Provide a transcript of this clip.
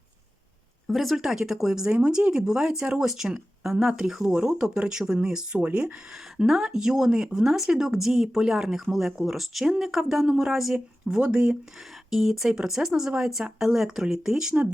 В результаті такої взаємодії відбувається розчин натрій хлору, тобто речовини солі, на йони внаслідок дії полярних молекул розчинника, в даному разі води. І цей процес називається електролітична.